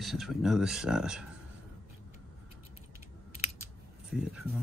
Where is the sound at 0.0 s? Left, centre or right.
Centre.